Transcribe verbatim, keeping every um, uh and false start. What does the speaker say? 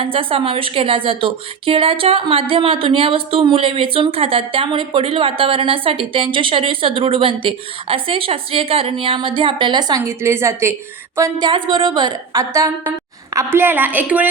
यांचा समावेश केला जातो. खेळाच्या माध्यमातून या वस्तू मुले वेचून खातात, त्यामुळे पुढील वातावरणासाठी त्यांचे शरीर सदृढ बनते, असे शास्त्रीय कारण यामध्ये आपल्याला सांगितले जाते. पण त्याचबरोबर आता आपल्याला एक वेळ.